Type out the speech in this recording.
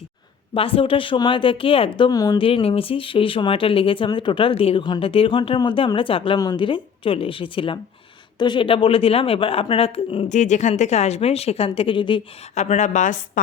বাসে ওঠার সময় থেকে একদম মন্দিরে নেমেছি, সেই সময়টা লেগেছে আমাদের টোটাল 1.5 ঘন্টা। 1.5 ঘন্টার মধ্যে আমরা চাকলা মন্দিরে চলে এসেছিলাম। তো সেটা বলে দিলাম। এবার আপনারা যে যেখান থেকে আসবেন সেখান থেকে যদি আপনারা বাস